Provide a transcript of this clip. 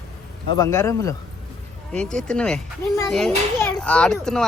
బంగారంలో ఏం చేస్తున్నావే? ఆడుతున్నావా?